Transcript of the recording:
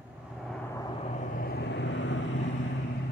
(no speech)